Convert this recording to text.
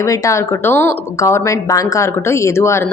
ப்ரைவேட்டாக இருக்கட்டும், கவர்மெண்ட் பேங்க்காக இருக்கட்டும், எதுவாக இருந்தாலும்.